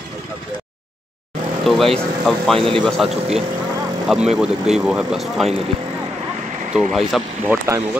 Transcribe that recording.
तो गाइस अब फाइनली बस आ चुकी है, अब मेरे को दिख गई वो है बस फाइनली। तो भाई साहब बहुत टाइम होगा।